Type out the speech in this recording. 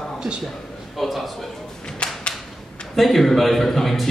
Just yet. Oh, it's on Switch. Thank you, everybody, for coming to.